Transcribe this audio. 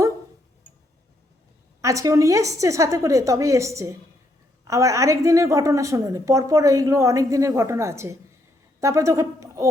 আজকেও নিয়ে এসছে সাথে করে, তবেই এসছে। আবার আরেক দিনের ঘটনা শুনুন, পরপর এইগুলো অনেক দিনের ঘটনা আছে। তারপরে তো ওকে।